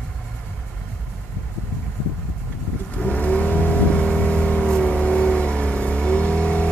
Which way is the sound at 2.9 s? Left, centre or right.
Left.